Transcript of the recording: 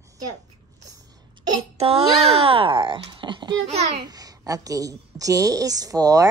Guitar. Guitar. Okay, J is for?